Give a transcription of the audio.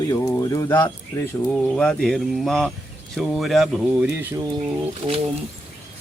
യോരുദാത്രിഷൂവധിർമ ശൂരഭൂരിഷു. ഓം.